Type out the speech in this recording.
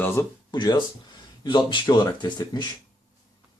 Lazım. Bu cihaz 162 olarak test etmiş.